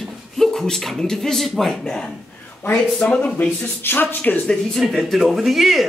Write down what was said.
Look who's coming to visit, white man. Why, it's some of the racist tchotchkes that he's invented over the years.